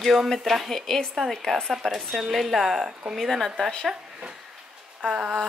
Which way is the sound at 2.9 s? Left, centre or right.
Centre.